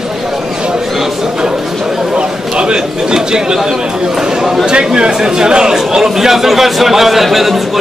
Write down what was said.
Abi bizi çekmedi be. Çekmiyor sen canım. Oğlum Yazın kaç Sayfaya da bizi.